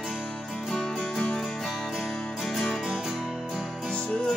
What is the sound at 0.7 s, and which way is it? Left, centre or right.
Music, centre.